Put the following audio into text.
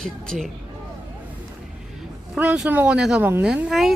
맛있지? 푸른수목원에서 먹는.